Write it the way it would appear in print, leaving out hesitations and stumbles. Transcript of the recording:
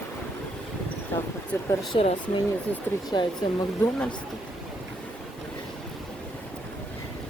Так, оце перший раз мені зустрічається Макдональдс тут.